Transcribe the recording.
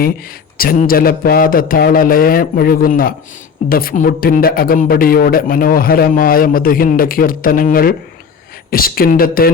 ചഞ്ചലപാദ താളലയമൊഴുകുന്ന ദഫ്മുട്ടിന്റെ അകമ്പടിയോടെ മനോഹരമായ മദ്ഹിന്റെ കീർത്തനങ്ങൾ, ഇഷ്കിന്റെ തേൻ.